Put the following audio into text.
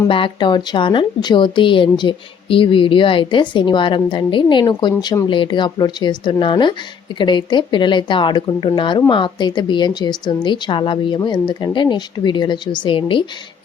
Back to our channel Jyothi NJ. ఈ video అయితే శనివారం దండి. నేను కొంచెం లేట్గా అప్లోడ్ చేస్తున్నాను. ఇక్కడైతే పిల్లలైతే ఆడుకుంటున్నారు. మా అత్త అయితే బియ్యం చేస్తుంది, చాలా బియ్యము. ఎందుకంటే నెక్స్ట్ వీడియోలో చూసేయండి.